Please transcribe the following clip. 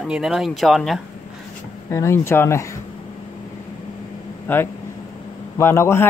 Nhìn thấy nó hình tròn nhá. Đây, nó hình tròn này. Đấy. Và nó có hai.